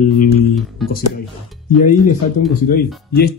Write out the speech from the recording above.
Un cosito ahí. Y ahí le falta un cosito ahí. Y